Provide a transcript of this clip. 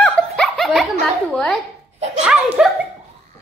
Welcome back to what?